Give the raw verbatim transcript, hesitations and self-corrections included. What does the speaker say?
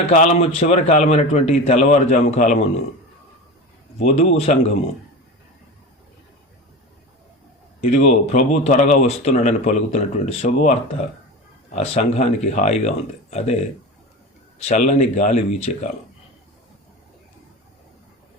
కాలము చివరి కాలమైనటువంటి ఈ తెల్లవారుజాము కాలమును వధువు సంఘము ఇదిగో ప్రభు త్వరగా వస్తున్నాడని పలుకుతున్నటువంటి శుభవార్త ఆ సంఘానికి హాయిగా ఉంది. అదే చల్లని గాలి వీచే కాలం.